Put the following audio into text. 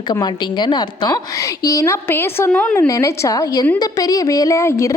இருக்க மாட்டீங்கன்னு அர்த்தம். ஏன்னா பேசணும்னு நினச்சா எந்த பெரிய வேலையாக.